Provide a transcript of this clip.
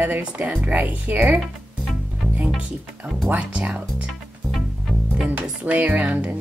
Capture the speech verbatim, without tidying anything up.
Other stand right here and keep a watch out. Then just lay around and